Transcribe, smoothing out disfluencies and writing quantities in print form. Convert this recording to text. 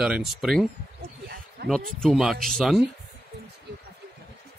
In spring, not too much sun.